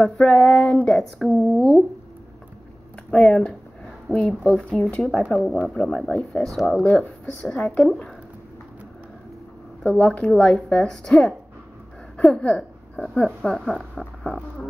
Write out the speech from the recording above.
My friend at school, and we both YouTube. I probably want to put on my life vest, so I'll live for a second. The lucky life vest.